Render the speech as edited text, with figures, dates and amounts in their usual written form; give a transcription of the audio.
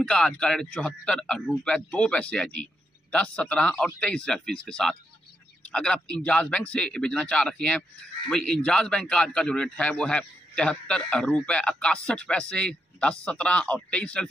का आज का रेट 74 रुपये 2 पैसे है जी, 10, 17 और 23 रियाल फीस के साथ। अगर आप इंजाज बैंक से भेजना चाह रहे हैं तो भाई इंजाज बैंक का आज का जो रेट है वो है 73 रुपये 61 पैसे, 10, 17 और 23 रियाल।